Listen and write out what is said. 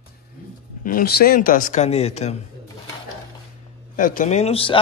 Não sei onde tá as canetas. Eu também não sei.